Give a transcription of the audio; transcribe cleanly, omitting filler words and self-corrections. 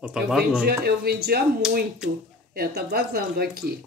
Ó, tá vazando. Eu vendia muito. É, tá vazando aqui.